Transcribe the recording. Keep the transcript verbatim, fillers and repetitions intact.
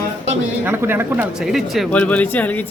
వెనక్కు వెనక్కు నాకు సైడ్ ఇచ్చే. బోలి బోలి ఇచ్చి.